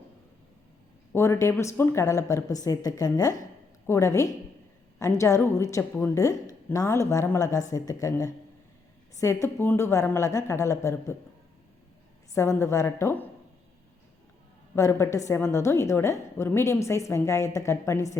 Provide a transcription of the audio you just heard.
1 table spoon கடலைப்பருப்பு சேர்த்துக்கங்க. கூடவே 5-6 உரிச்ச பூண்டு, 4 வரமிளகாய் சேர்த்துக்கங்க. சேர்த்து பூண்டு, வரமிளகாய், கடலைப்பருப்பு செவந்து வரட்டும். வறுபட்டு செவந்ததும் இதோட ஒரு மீடியம் சைஸ் வெங்காயத்தை கட் பண்ணி.